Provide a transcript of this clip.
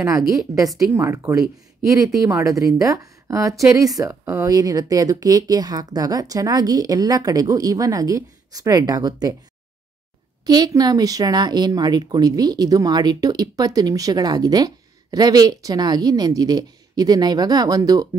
ಚೆನ್ನಾಗಿ ಡಸ್ಟಿಂಗ್ ಮಾಡ್ಕೊಳ್ಳಿ. ಈ ರೀತಿ ಮಾಡೋದ್ರಿಂದ ಚೆರೀಸ್ ಏನಿರುತ್ತೆ ಅದು ಕೇಕ್ಗೆ ಹಾಕಿದಾಗ ಚೆನ್ನಾಗಿ ಎಲ್ಲ ಕಡೆಗೂ ಈವನ್ ಆಗಿ ಸ್ಪ್ರೆಡ್ ಆಗುತ್ತೆ. ಕೇಕ್ನ ಮಿಶ್ರಣ ಏನು ಮಾಡಿಟ್ಕೊಂಡಿದ್ವಿ ಇದು ಮಾಡಿಟ್ಟು 20 ನಿಮಿಷಗಳಾಗಿದೆ. ರವೆ ಚೆನ್ನಾಗಿ ನೆಂದಿದೆ. ಇದನ್ನು ಇವಾಗ ಒಂದು